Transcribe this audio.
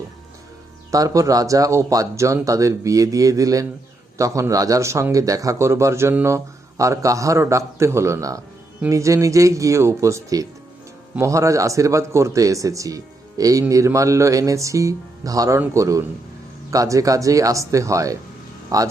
তারপর রাজা ও পাঁচজন তাদের বিয়ে দিয়ে দিলেন। তখন রাজার সঙ্গে দেখা করবার জন্য আর কাহারও ডাকতে হলো না, নিজে নিজেই গিয়ে উপস্থিত। মহারাজ, আশীর্বাদ করতে এসেছি, এই নির্মাল্য এনেছি, ধারণ করুন। কাজে কাজেই আসতে হয়। আজ।